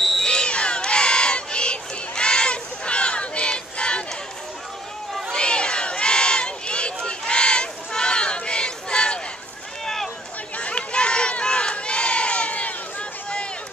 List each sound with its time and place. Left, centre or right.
0.2 s crowd: left
5.3 s crowd: left
7.1 s a sound: left
10.6 s crowd: left